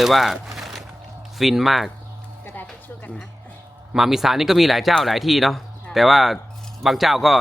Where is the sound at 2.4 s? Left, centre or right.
Left.